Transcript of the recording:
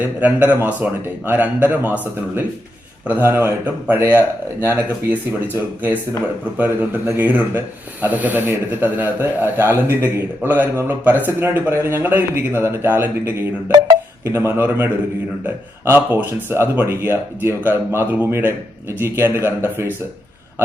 2.5 മാസമാണ് ടൈം. ആ 2.5 മാസത്തിനുള്ളിൽ പ്രധാനമായിട്ടും പഴയ ഞാനൊക്കെ PSC പഠിച്ചു, കേസിന് പ്രിപ്പയർ ചെയ്തുകൊണ്ടിരുന്ന ഗൈഡുണ്ട്, അതൊക്കെ തന്നെ എടുത്തിട്ട് അതിനകത്ത് ടാലന്റിന്റെ ഗൈഡ് ഉള്ള കാര്യം നമ്മൾ പരസ്യത്തിന് വേണ്ടി പറയാൻ ഞങ്ങളുടെ കയ്യിലിരിക്കുന്നതാണ്. ടാലന്റിന്റെ ഗൈഡുണ്ട്, പിന്നെ മനോരമയുടെ ഒരു ഗൈഡുണ്ട്. ആ പോർഷൻസ് അത് പഠിക്കുക. മാതൃഭൂമിയുടെ GK and current affairs.